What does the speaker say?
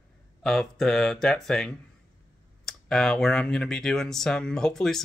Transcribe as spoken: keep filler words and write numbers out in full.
of the that thing, uh, where I'm gonna be doing some, hopefully some.